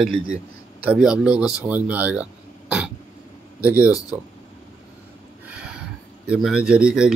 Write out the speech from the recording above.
लीजिए, तभी आप लोगों को समझ में आएगा। देखिए दोस्तों, ये मैंने जरी का एक।